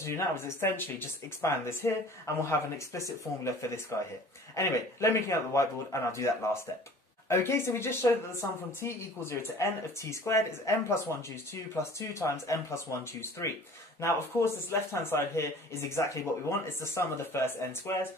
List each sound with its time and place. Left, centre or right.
0.0 s speech: left